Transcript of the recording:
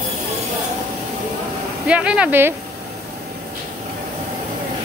Yakin na, be?